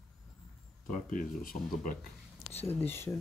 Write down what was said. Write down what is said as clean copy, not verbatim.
Trapezius on the back. So this should.